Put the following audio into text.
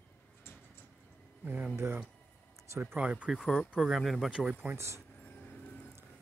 And so they probably pre-programmed in a bunch of waypoints.